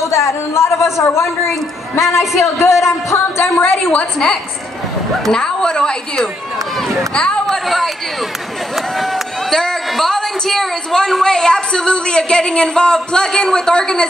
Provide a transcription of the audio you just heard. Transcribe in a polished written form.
That, and a lot of us are wondering, man, I feel good, I'm pumped, I'm ready, what's next? Now what do I do? Now what do I do? Volunteer is one way, absolutely, of getting involved. Plug in with organizations.